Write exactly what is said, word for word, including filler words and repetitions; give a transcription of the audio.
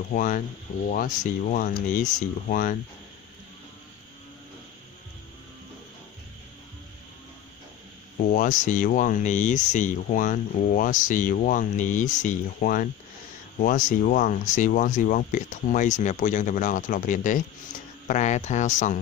欢，我希望你喜欢。我希望你喜欢，我希望你喜欢。我希望希望希望ពាក្យថ្មីសម្រាប់ពួកយើងតែម្ដងអត់ធ្លាប់រៀនទេប្រែថាសង្